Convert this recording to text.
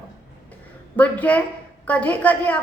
म्हणजे कधी कधी.